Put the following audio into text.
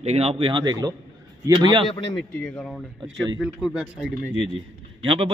लेकिन आपको यहाँ देख लो, ये भैया अपने मिट्टी के ग्राउंड है। अच्छा, बिल्कुल बैक साइड में। जी जी, यहाँ पे।